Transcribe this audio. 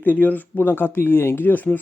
Diyoruz. Buradan kart bilgilerine giriyorsunuz.